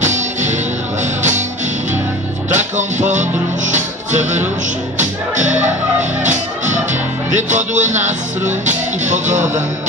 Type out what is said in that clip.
Tyle. W taką podróż chcę wyruszyć, gdy podły nastrój i pogoda.